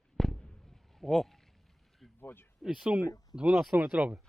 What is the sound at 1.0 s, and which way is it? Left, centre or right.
Speech, centre.